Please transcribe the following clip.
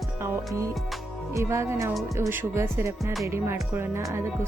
ಇವಾಗ ನಾವು sugar ಸಿರಪ್ನ ready ಮಾಡ್ಕೊಳ್ಳೋಣ. ಅದಕ್ಕೋಸ್ಕರ.